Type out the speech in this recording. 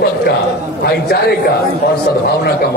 का, भाईचारे का और सद्भावना का।